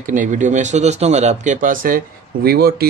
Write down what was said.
एक नई वीडियो में। सो दोस्तों, अगर आपके पास है वीवो टी।